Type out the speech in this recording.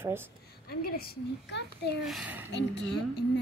First. I'm gonna sneak up there and.